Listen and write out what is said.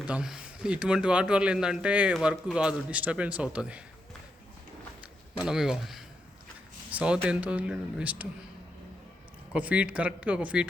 చూద్దాం. ఇటువంటి వాటి వల్ల ఏంటంటే వర్క్ కాదు, డిస్టర్బెన్స్ అవుతుంది. మనం ఇగో సౌత్ ఎంత వదిలిండు, వెస్ట్ ఒక ఫీట్, కరెక్ట్గా ఒక ఫీట్.